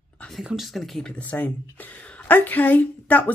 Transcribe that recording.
I think I'm just going to keep it the same. Okay, that was